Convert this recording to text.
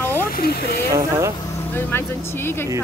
Outra empresa mais antiga.